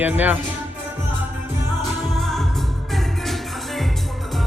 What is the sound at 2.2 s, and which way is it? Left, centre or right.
Music, centre.